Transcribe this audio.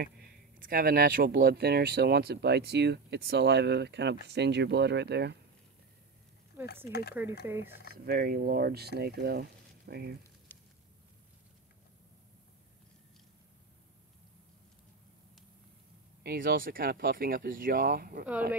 It's kind of a natural blood thinner, so once it bites you, its saliva kind of thins your blood right there. Let's see his pretty face. It's a very large snake, though, right here. And he's also kind of puffing up his jaw. Oh, to make